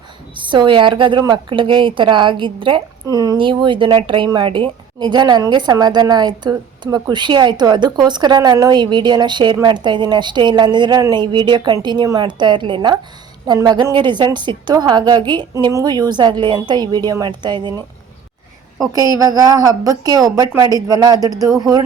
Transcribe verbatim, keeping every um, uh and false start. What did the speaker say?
So ಯಾರಿಗಾದ್ರೂ ಮಕ್ಕಳಿಗೆ ಈ ಥರ ಆಗಿದ್ದರೆ ನೀವು ಇದನ್ನು ಟ್ರೈ ಮಾಡಿ. ನಿಜ ನನಗೆ ಸಮಾಧಾನ ಆಯಿತು, ತುಂಬ ಖುಷಿ ಆಯಿತು. ಅದಕ್ಕೋಸ್ಕರ ನಾನು ಈ ವಿಡಿಯೋನ ಶೇರ್ ಮಾಡ್ತಾಯಿದ್ದೀನಿ ಅಷ್ಟೇ. ಇಲ್ಲಾಂದರೆ ನಾನು ಈ ವಿಡಿಯೋ ಕಂಟಿನ್ಯೂ ಮಾಡ್ತಾ ಇರಲಿಲ್ಲ. ನನ್ನ ಮಗನಿಗೆ ರಿಸಲ್ಟ್ ಸಿಕ್ತು, ಹಾಗಾಗಿ ನಿಮಗೂ ಯೂಸ್ ಆಗಲಿ ಅಂತ ಈ ವಿಡಿಯೋ ಮಾಡ್ತಾಯಿದ್ದೀನಿ. ಓಕೆ, ಇವಾಗ ಹಬ್ಬಕ್ಕೆ ಒಬ್ಬಟ್ಟು ಮಾಡಿದ್ವಲ್ಲ, ಅದ್ರದ್ದು ಹೂರ್ಣ.